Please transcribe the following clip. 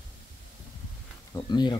Mira.